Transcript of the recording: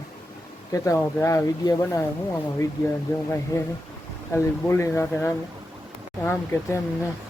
કહેતા હો કે આ વિડીયો બનાવે, હું આમાં વિડીયો જેવું કાંઈ છે નહીં, ખાલી બોલી નાખે આમ આમ કે તેમ ને.